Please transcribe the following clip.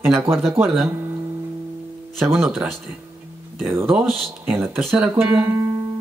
En la cuarta cuerda, segundo traste. Dedo 2 en la tercera cuerda.